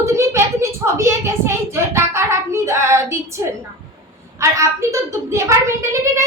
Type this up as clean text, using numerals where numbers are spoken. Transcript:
ভূতনি পেতনি ছবি এঁকে সেই যে টাকার আপনি দিচ্ছেন না। আর আপনি তো দেবার মেন্টালিটিটাই।